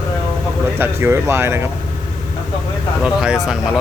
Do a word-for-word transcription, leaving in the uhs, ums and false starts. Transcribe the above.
รถจาก คิว เอฟ วาย นะครับ รถไทยสั่งมา